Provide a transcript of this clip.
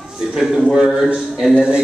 They print the words, and then they